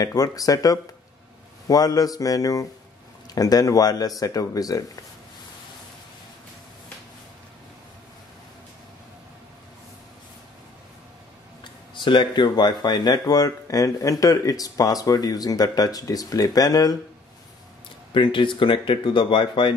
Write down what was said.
Network setup, wireless menu, and then wireless setup wizard. Select your Wi-Fi network and enter its password using the touch display panel. Printer is connected to the Wi-Fi.